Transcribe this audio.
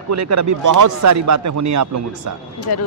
को लेकर अभी बहुत सारी बातें होनी है आप लोगों के साथ। जरूर।